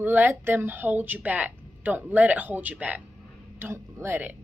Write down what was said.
Let them hold you back. Don't let it hold you back. Don't let it.